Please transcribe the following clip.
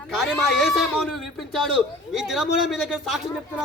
కానీ మా యేసయ్య మమ్మల్ని విడిపించాడు. ఈ దినమున మీ దగ్గర సాక్ష్యం చెప్తున్నా.